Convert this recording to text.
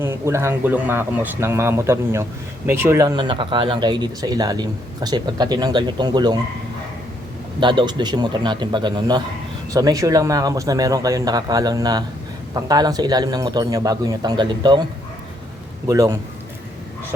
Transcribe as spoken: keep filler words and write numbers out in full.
Unahang gulong mga kamos ng mga motor niyo, make sure lang na nakakalang kayo dito sa ilalim. Kasi pagka tinanggal nyo tong gulong, dadaos-dos yung motor natin pag ganun, no? So make sure lang mga kamos na meron kayong nakakalang na pangkalang sa ilalim ng motor nyo bago nyo tanggalin tong gulong.